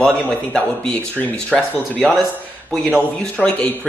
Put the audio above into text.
Volume. I think that would be extremely stressful, to be honest. But you know, if you strike a